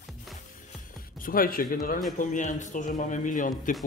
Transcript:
Słuchajcie, generalnie pomijając to, że mamy milion typów